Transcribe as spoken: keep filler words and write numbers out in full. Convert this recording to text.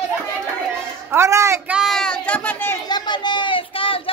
Alright, Kyle, Japanese, Japanese, Kyle.